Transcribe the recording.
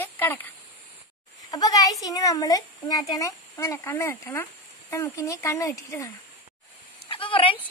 കടക്കാം. അപ്പൊ ഗൈസ്, ഇനി നമ്മൾ കുഞ്ഞാറ്റനെ അങ്ങനെ കണ്ണ് കെട്ടണം. നമുക്കിനി കണ്ണ് കെട്ടിയിട്ട് കാണാം. അപ്പൊ ഫ്രണ്ട്സ്,